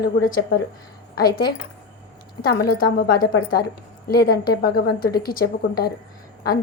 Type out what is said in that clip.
కూడా చెప్పరు. అయితే తమలో తాము బాధపడతారు, లేదంటే భగవంతుడికి చెప్పుకుంటారు.